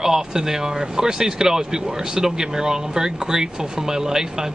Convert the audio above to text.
Off than they are. Of course, things could always be worse, so don't get me wrong. I'm very grateful for my life. I